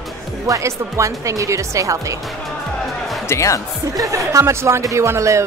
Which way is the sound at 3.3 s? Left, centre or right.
Left.